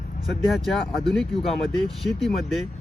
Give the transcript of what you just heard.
सध्याच्या आधुनिक युगामध्ये शेतीमध्ये.